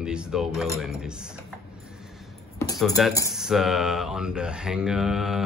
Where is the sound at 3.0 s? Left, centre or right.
Centre.